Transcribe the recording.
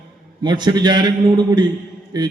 മോക്ഷവിചാരങ്ങളോടുകൂടി.